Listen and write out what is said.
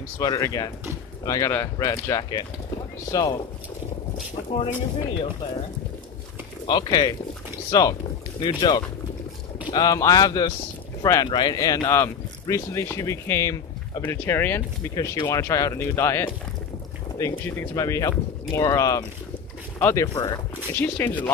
Sweater again, and I got a red jacket. So, recording a video there. Okay, so, new joke. I have this friend, right? And recently she became a vegetarian because she wanted to try out a new diet. She thinks it might be more healthier for her. And she's changed a lot.